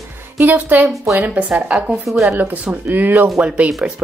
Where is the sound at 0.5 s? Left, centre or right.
Right.